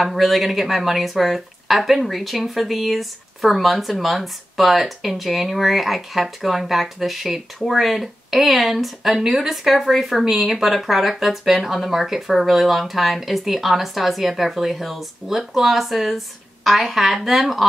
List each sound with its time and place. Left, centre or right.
0.0 s speech: centre